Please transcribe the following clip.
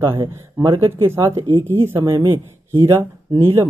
है। मरकज के साथ एक ही समय में हीरा, नीलम।